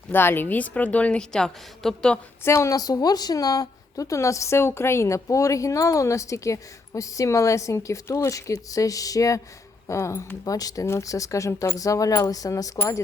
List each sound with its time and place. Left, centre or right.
0.1 s speech: left
1.3 s a woman's voice: centre
2.4 s a woman's voice: left
2.7 s speech: left
9.8 s speech: left
10.4 s coin: left
11.0 s speech: left
11.8 s coin: left